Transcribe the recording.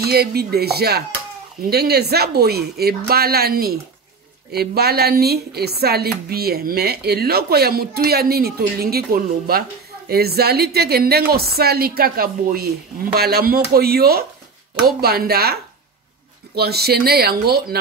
Yebi deja ndenge eza boye, ebalani, ebalani, esali bien. Mais eloko ya motuya nini tolingi koloba ezali te ke ndenge osali kaka boye mbala moko yo obanda koenchaîner yango na.